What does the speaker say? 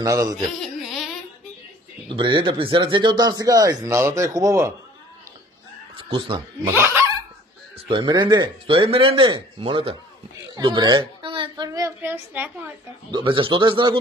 Изненада за теб. Не. Добре, да принесе ръцете оттам сега. Изненадата е хубава. Вкусна. Стой, Миренде! Стой, Миренде! Моля те. Добре. Ама е 1 април, страх ме от теб. Добре, защо да е страх?